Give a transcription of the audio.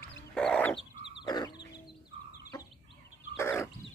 (no speech)